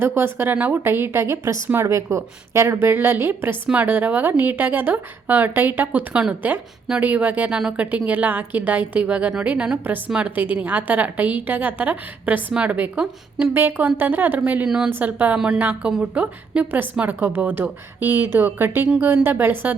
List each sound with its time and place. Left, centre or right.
0.0 s a woman's voice: right